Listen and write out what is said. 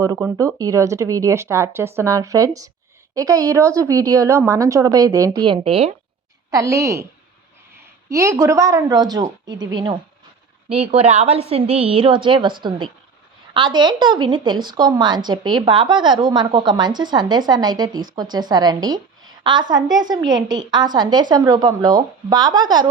కోరుకుంటూ ఈరోజు video start చేస్తున్నాను ఫ్రెండ్స్. ఇక ఈరోజు వీడియోలో మనం చూడబోయేది ఏంటి అంటే, తల్లి ఈ గురువారం రోజు ఇది విను, నీకు రావాల్సింది ఈ రోజే వస్తుంది, అదేంటో విని తెలుసుకోమ్మా అని చెప్పి బాబాగారు మనకు ఒక మంచి సందేశాన్ని అయితే తీసుకొచ్చేసారండి. ఆ సందేశం ఏంటి? ఆ సందేశం రూపంలో బాబాగారు